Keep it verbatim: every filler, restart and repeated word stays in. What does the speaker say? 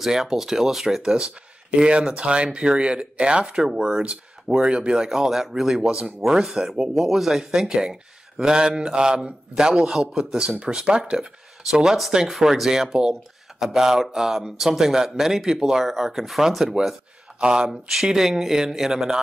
Examples to illustrate this, and the time period afterwards where you'll be like, oh, that really wasn't worth it. Well, what was I thinking? Then um, that will help put this in perspective. So let's think, for example, about um, something that many people are, are confronted with, um, cheating in, in a monogamous